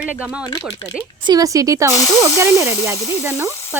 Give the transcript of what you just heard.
ಒಳ್ಳೆ ಘಮವನ್ನು ಕೊಡ್ತದೆ. ಸಿವ ಸಿಡಿತಾ ಉಂಟು, ಒಗ್ಗರಣೆ ರೆಡಿಯಾಗಿದೆ. ಇದನ್ನು.